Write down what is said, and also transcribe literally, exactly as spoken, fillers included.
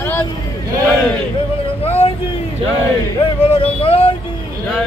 జై బోలో గంగాకి జై. జై బోలో గంగాకి.